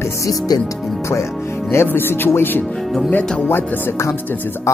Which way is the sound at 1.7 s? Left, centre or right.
Left.